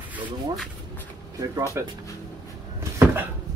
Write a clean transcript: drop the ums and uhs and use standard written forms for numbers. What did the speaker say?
A little bit more. Okay, drop it.